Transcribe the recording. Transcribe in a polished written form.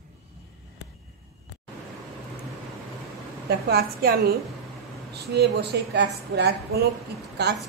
দেখো আজকে আমি শুয়ে বসে কাজ করে আর কোনো কাজ।